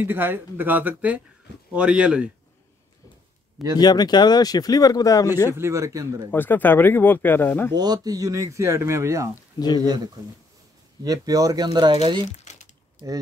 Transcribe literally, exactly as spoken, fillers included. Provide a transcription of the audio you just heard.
दिखाई दिखा सकते। और ये लो जी, ये ये आपने क्या बताया, शिफली वर्क बताया आपने? शिफली वर्क के अंदर है और इसका फैब्रिक भी बहुत प्यारा है ना, बहुत ही यूनिक सी आइटम है भैया जी। ये देखो जी, ये प्योर के अंदर आएगा जी।